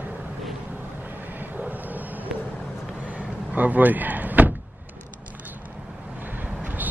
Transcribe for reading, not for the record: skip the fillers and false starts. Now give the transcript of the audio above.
Lovely.